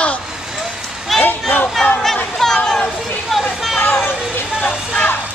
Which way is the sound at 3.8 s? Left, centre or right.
Left.